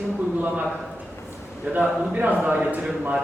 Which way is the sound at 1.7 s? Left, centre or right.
Right.